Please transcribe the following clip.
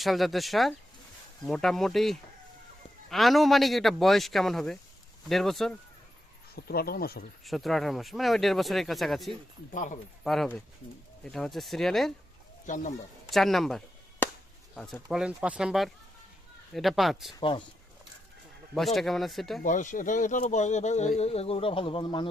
বিশাল জাতের সার। মোটামুটি আনুমানিক একটা বয়স কেমন হবে? 1.5 বছর? 17-18 মাস হবে। 17-18 মাস, মানে ওই 1.5 বছরের কাছাকাছি। পার হবে। পার হবে। এটা হচ্ছে সিরিয়ালের 4 নাম্বার। 4 নাম্বার। আচ্ছা, বলেন 5 নাম্বার। এটা 5। 5। বয়সটা কেমন আছে এটা? বয়স এটারও বয়স, এটা এগুলোটা ভালো, মানে।